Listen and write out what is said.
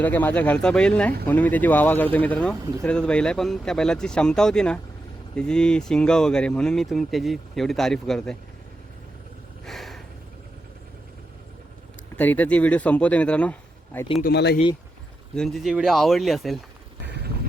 काही माझ्या घरचा बैल नाही म्हणून मी त्याची वाहवा करतो मित्रांनो, दुसऱ्याचाच बैल आहे, पण त्या बैलाची क्षमता होती ना, त्याची शिंग वगैरे, म्हणून मी त्याची एवढी तारीफ करतोय. तर इथंच ही व्हिडिओ संपवते मित्रांनो. I think तुम्हाला ही झुंजीची व्हिडिओ आवडली असेल.